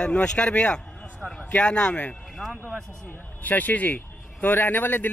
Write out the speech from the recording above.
नमस्कार भैया। नमस्कार। क्या नाम है? नाम तो शशि है। शशि जी, तो रहने वाले दिल्ली।